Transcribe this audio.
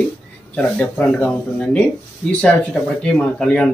చాలా డిఫరెంట్గా ఉంటుందండి. ఈ శారీ వచ్చేటప్పటికి మన కళ్యాణ్.